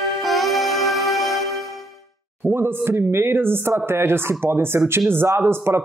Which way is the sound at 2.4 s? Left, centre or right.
Right.